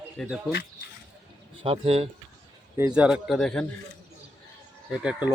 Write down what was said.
এই দেখুন, সাথে এই যে আরেকটা দেখেন, এটা একটা।